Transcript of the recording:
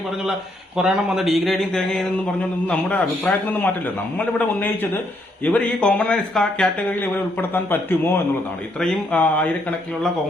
പറഞ്ഞുള്ള കുറേ എണ്ണം വന്ന് ഡീഗ്രേഡിങ് തേങ്ങയെന്ന് പറഞ്ഞുകൊണ്ടൊന്നും നമ്മുടെ അഭിപ്രായത്തിനൊന്നും മാറ്റില്ല. നമ്മളിവിടെ ഉന്നയിച്ചത് ഇവർ ഈ കോമണേഴ്സ് കാറ്റഗറിയിൽ ഇവരെ ഉൾപ്പെടുത്താൻ പറ്റുമോ എന്നുള്ളതാണ്. ഇത്രയും ആയിരക്കണക്കിനുള്ള